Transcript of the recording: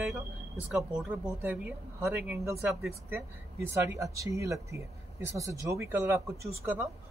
आएगा। इसका बॉर्डर बहुत हैवी है, हर एक एंगल से आप देख सकते हैं ये साड़ी अच्छी ही लगती है। इसमें से जो भी कलर आपको चूज करना हो।